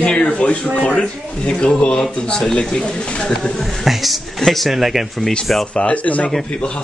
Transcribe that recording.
Hear your voice recorded? You think, oh, that doesn't sound like me. I sound like I'm from East Belfast. Is that what people have?